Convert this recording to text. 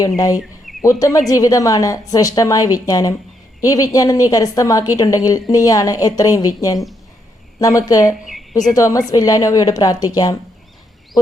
ഉണ്ടായി. ഉത്തമ ജീവിതമാണ് ശ്രേഷ്ഠമായ വിജ്ഞാനം. ഈ വിജ്ഞാനം നീ കരസ്ഥമാക്കിയിട്ടുണ്ടെങ്കിൽ നീയാണ് എത്രയും വിജ്ഞൻ. നമുക്ക് വിശുദ്ധ തോമസ് വില്ലാനോവയോട് പ്രാർത്ഥിക്കാം.